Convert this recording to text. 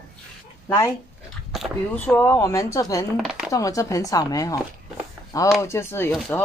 来，比如说我们这盆种了这盆草莓哈，然后就是有时候。